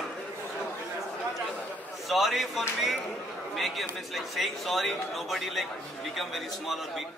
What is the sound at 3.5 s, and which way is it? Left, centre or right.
Speech, centre.